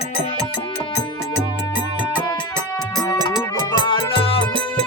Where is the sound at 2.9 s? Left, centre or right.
Centre.